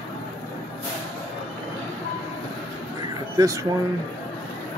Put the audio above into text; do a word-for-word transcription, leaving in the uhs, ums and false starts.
I got this one.